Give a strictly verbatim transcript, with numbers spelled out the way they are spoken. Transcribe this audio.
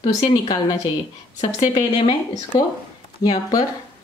तो उसे निकालना चाहिए। सबसे पहले मैं इसको यहाँ पर।